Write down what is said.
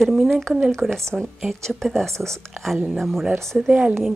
Terminan con el corazón hecho pedazos al enamorarse de alguien.